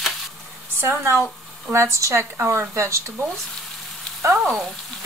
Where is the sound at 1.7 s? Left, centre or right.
Right.